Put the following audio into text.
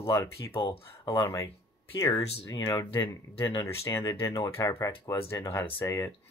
A lot of people, a lot of my peers, you know, didn't understand it, didn't know what chiropractic was, didn't know how to say it.